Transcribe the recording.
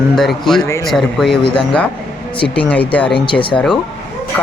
అందరికీ సరిపోయే విధంగా సిట్టింగ్ అయితే అరేంజ్ చేశారు.